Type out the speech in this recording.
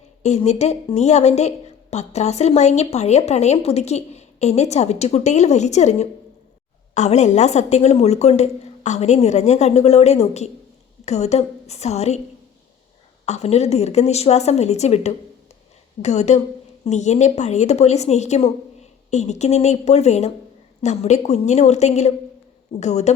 എന്നിട്ട് നീ അവന്റെ പത്രാസിൽ മയങ്ങി പഴയ പ്രണയം പുതുക്കി എന്നെ ചവറ്റുകുട്ടയിൽ വലിച്ചെറിഞ്ഞു. അവൾ എല്ലാ സത്യങ്ങളും ഉൾക്കൊണ്ട് അവനെ നിറഞ്ഞ കണ്ണുകളോടെ നോക്കി. ഗൗതം, സോറി. അവനൊരു ദീർഘനിശ്വാസം വലിച്ചു വിട്ടു. ഗൗതം, നീ എന്നെ പഴയതുപോലെ സ്നേഹിക്കുമോ? എനിക്ക് നിന്നെ ഇപ്പോൾ വേണം, നമ്മുടെ കുഞ്ഞിനോർത്തെങ്കിലും. ഗൗതം.